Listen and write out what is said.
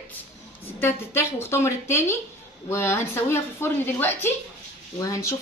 سبتها ترتاح واختمرت تاني، وهنسويها في الفرن دلوقتي وهنشوف.